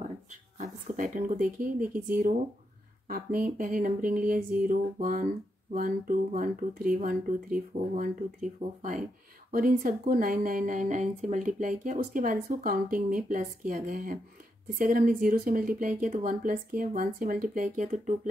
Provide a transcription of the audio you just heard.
आप इसको पैटर्न को देखिए, देखिए 0 आपने पहले नंबरिंग लिया 0 1 1 2 1 2 3 1 2 3 4 1 2 3 4 5 और इन सबको 9 9 9 9 से मल्टीप्लाई किया। उसके बाद इसको काउंटिंग में प्लस किया गया है। जैसे अगर हमने 0 से मल्टीप्लाई किया तो 1 प्लस किया, 1 से मल्टीप्लाई किया तो 2।